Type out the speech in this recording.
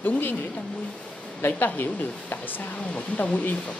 Đúng cái ý nghĩa tam quy là chúng ta hiểu được tại sao mà chúng ta quy y Phật.